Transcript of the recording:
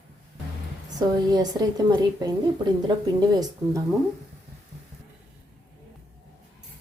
So ఈ ఎసరైతే మరిగిపోయింది. ఇప్పుడు ఇందులో పిండి వేసుకుందాము.